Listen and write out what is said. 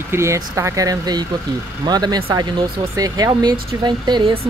Clientes que tava querendo veículo aqui. Manda mensagem de novo se você realmente tiver interesse.